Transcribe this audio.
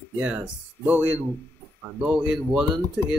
Yes. No, it wasn't. It